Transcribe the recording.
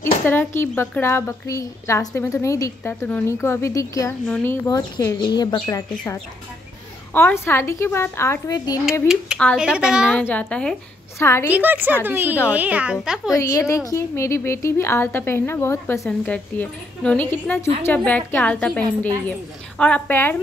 इस तरह की बकरा बकरी रास्ते में तो नहीं दिखता, तो नोनी को अभी दिख गया। नोनी बहुत खेल रही है बकरा के साथ। और शादी के बाद 8वें दिन में भी आलता पहनाया जाता है सारे शादीशुदा औरतों को। तो ये देखिए मेरी बेटी भी आलता पहनना बहुत पसंद करती है। नोनी कितना चुपचाप बैठ के आलता पहन रही है और पैर।